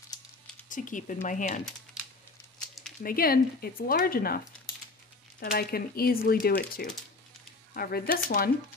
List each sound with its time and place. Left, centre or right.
0.7 s speech: left
3.0 s speech: left
5.4 s speech: left